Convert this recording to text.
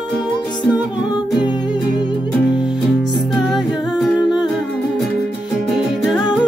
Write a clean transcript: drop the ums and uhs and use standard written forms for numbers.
Slobodni stajana.